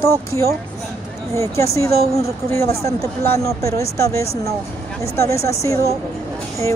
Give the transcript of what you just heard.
Tokio, que ha sido un recorrido bastante plano, pero esta vez no. Esta vez ha sido